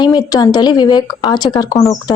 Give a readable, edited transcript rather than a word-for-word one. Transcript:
Time ಇತ್ತು ಅಂತೇಳಿ ವಿವೇಕ್ ಆಚೆ ಕರ್ಕೊಂಡು ಹೋಗ್ತಾರೆ.